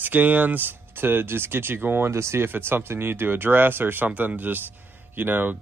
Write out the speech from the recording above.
Scans to just get you going to see if it's something you need to address or something just, you know,